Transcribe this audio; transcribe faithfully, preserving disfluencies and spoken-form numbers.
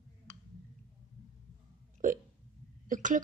Wait, the click.